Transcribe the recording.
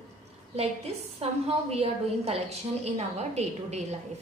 Like this, somehow we are doing collection in our day-to-day life.